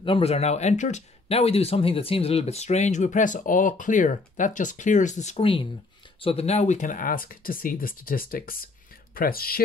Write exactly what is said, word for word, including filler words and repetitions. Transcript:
Numbers are now entered. Now we do something that seems a little bit strange. We press all clear. That just clears the screen so that now we can ask to see the statistics. Press Shift.